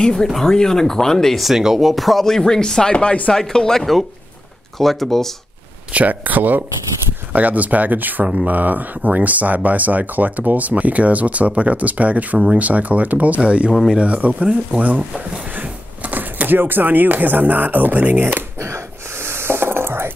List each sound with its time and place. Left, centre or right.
0.0 s speech: centre
1.4 s speech: centre
2.2 s speech: centre
3.3 s speech: centre
4.7 s speech: centre
5.9 s speech: right
13.4 s speech: right
19.1 s a sound: right